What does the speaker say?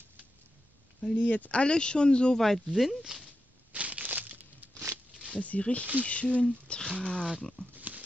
Weil die jetzt alle schon so weit sind, dass sie richtig schön tragen.